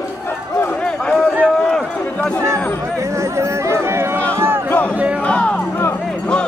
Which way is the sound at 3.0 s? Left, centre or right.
Right.